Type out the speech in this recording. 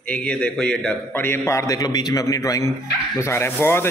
एक ये देखो ये डक, और ये पार देख लो बीच में अपनी ड्राइंग घुसा रहा है। बहुत।